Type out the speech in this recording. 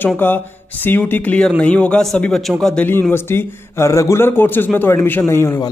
बच्चों का CUET clear नहीं होगा, सभी बच्चों का दिल्ली university regular courses में तो एडमिशन नहीं होने वाला।